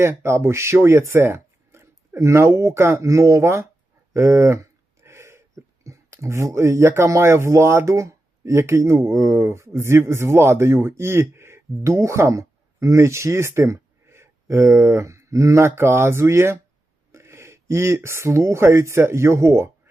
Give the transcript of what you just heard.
Або що є це? Наука нова, яка має владу, який, ну, з владою і духам нечистим наказує, і слухаються його.